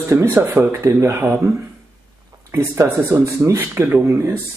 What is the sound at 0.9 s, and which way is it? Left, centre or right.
Speech, right.